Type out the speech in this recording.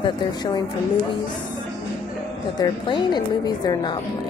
That they're showing for movies that they're playing and movies they're not playing.